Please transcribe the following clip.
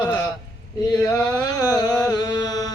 Ya.